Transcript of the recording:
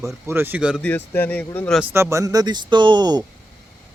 भरपूर अशी गर्दी असते आणि इकडून रस्ता बंद दिसतो.